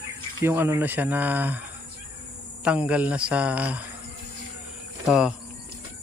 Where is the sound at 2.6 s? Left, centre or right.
Centre.